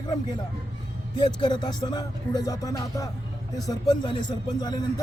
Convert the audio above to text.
कार्यक्रम केला. तेच करत असताना पुढे जाताना आता ते सरपंच झाले. सरपंच झाल्यानंतर.